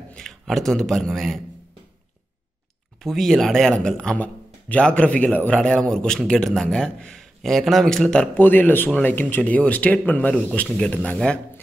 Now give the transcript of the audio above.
அடுத்து வந்து பாருங்க, புவியியல் அடையாளங்கள். ஆமாம், ஜாகிரபிக்கல் ஒரு அடையாளமாக ஒரு கொஸ்டின் கேட்டிருந்தாங்க. எக்கனாமிக்ஸில் தற்போதைய சூழ்நிலைக்குன்னு சொல்லி ஒரு ஸ்டேட்மெண்ட் மாதிரி ஒரு கொஸ்டின் கேட்டிருந்தாங்க.